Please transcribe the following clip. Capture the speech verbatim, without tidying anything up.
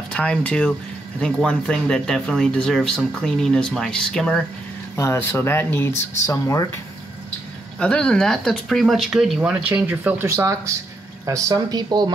Time to. I think one thing that definitely deserves some cleaning is my skimmer, uh, so that needs some work. Other than that, that's pretty much good. You want to change your filter socks. Uh, some people